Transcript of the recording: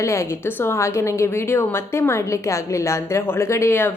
ಆಗಿತ್ತು. ಸೊ ಹಾಗೆ ನನಗೆ ವಿಡಿಯೋ ಮತ್ತೆ ಮಾಡಲಿಕ್ಕೆ ಆಗಲಿಲ್ಲ, ಅಂದರೆ ಒಳಗಡೆಯ.